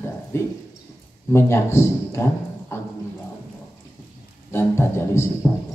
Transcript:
Dari menyaksikan agungnya Allah dan tajalli sifatnya.